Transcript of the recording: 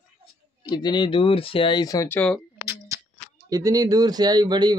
इतनी दूर से आई, सोचो इतनी दूर से आई बड़ी।